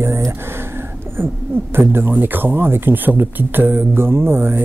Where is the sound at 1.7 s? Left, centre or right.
Right.